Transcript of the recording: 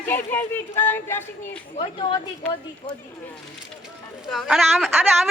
ফেলবি আমি প্লাস্টিক নিয়ে ওই তো ওদিক ওদিক ওদিক। আরে আমি।